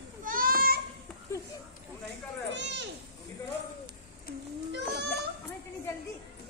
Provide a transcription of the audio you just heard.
4, तुम नहीं कर रहे हो, तुम भी करो। 2। इतनी जल्दी।